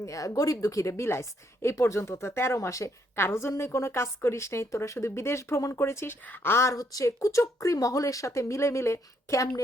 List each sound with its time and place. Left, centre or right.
0.0 s a woman's voice: left
6.2 s a woman's voice: left
6.7 s speech: left